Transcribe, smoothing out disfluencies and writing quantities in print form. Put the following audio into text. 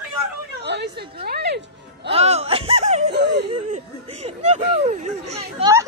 Oh, it's a garage. Oh. No.